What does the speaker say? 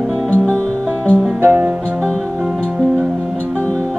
(no speech)